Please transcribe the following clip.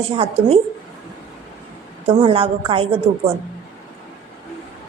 आहात तुम्ही? तो म्हणला, अगं काय गं तू पण.